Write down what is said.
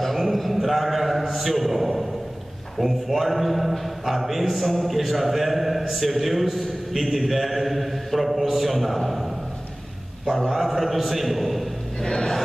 Um traga seu dom, conforme a bênção que Javé, seu Deus, lhe tiver proporcionado. Palavra do Senhor.